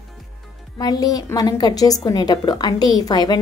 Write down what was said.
మళ్ళీ మనం కట్ చేసుకునేటప్పుడు అంటే ఈ 5.